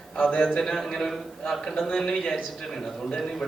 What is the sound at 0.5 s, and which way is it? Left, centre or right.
A man's voice, centre.